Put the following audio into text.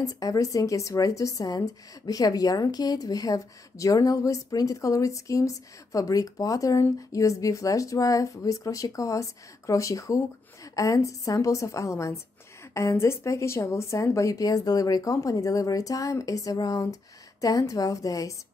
Everything is ready to send. We have yarn kit, we have journal with printed colored schemes, fabric pattern, USB flash drive with crochet CAS, crochet hook, and samples of elements. And this package I will send by UPS delivery company. Delivery time is around 10-12 days.